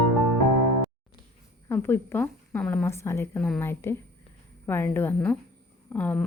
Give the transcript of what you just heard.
അപ്പോൾ ഇപ്പോൾ നമ്മുടെ മസാലയൊക്കെ നന്നായിട്ട് വഴണ്ട് വന്നു.